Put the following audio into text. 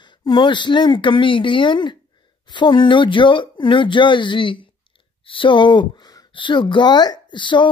Muslim comedian from New Jersey. So.